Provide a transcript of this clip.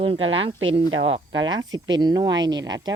นกำลังเป็นดอกกำลังสิเป็นหน่วยนี่ล่ะเจ้า